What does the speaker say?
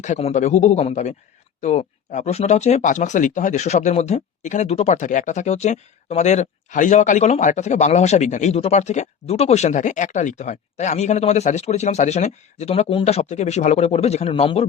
পরীক্ষায় কমন পাবে, হুবহু কমন পাবে। তো প্রশ্নটা হচ্ছে 5 মার্কসে লিখতে হয় 150 শব্দের মধ্যে। এখানে দুটো পার্ট থাকে, একটা থাকে হচ্ছে তোমাদের হারিয়ে যাওয়া কালিকলম, আর একটা থাকে বাংলা ভাষা বিজ্ঞান। এই দুটো পার্ট থেকে দুটো কোয়েশ্চেন থাকে, একটা লিখতে হয়। তাই আমি এখানে তোমাদের সাজেস্ট করেছিলাম সাজেশনে যে তোমরা কোনটা সব থেকে বেশি ভালো করে পড়বে, যেখানে নম্বর।